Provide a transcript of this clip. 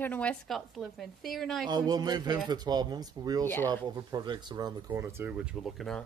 Don't know where Scott's living. Thea and I. Oh, we'll move him for 12 months, but we also have other projects around the corner too, which we're looking at.